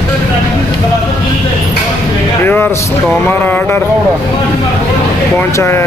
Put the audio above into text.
Viewers, तो हमारा order पहुंचा है।